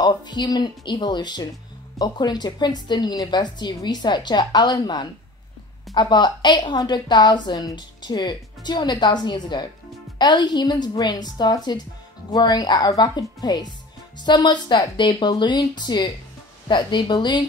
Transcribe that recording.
Of human evolution, according to Princeton University researcher Alan Mann. About 800,000 to 200,000 years ago, early humans' brains started growing at a rapid pace, so much that they ballooned to